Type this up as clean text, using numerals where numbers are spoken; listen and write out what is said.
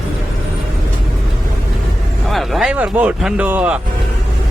અમારા ડ્રાઈવર બહુ ઠંડો.